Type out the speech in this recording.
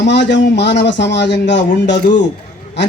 సమాజం మానవ సమాజంగా ఉండదు.